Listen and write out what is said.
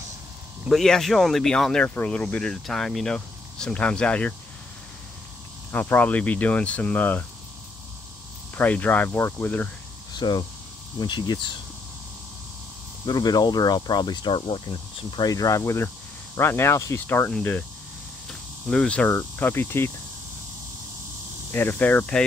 But yeah, she'll only be on there for a little bit at a time, you know. Sometimes out here, I'll probably be doing some prey drive work with her. So when she gets a little bit older, I'll probably start working some prey drive with her. Right now, she's starting to lose her puppy teeth at a fair pace.